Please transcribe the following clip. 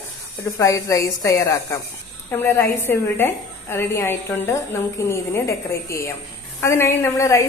ഒരു fried rice തയ്യാറാക്കാം. നമ്മുടെ റൈസ് ഇവിടെ റെഡി ആയിട്ടുണ്ട്. നമുക്കിനി ഇതിനെ ഡെക്കറേറ്റ് ചെയ്യാം. അതിനായി നമ്മൾ റൈസ്